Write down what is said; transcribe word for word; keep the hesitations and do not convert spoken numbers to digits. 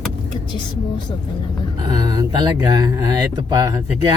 Kachismoso talaga. Ah, talaga. Ah, ito pa. Sige.